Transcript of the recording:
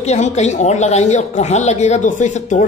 कि हम कहीं और लगाएंगे और कहाँ लगेगा दोस्तों इसे तोड़।